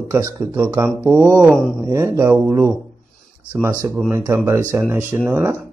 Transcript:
Bekas ketua kampung ya dahulu semasa pemerintahan Barisan Nasional lah.